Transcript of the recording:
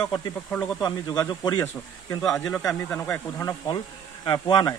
কৰ্তৃপক্ষৰ লগতো আমি যোগাযোগ কৰি আছোঁ, কিন্তু আজিলৈকে আমি তেনেকুৱা একো ধৰণৰ ফল পোৱা নাই।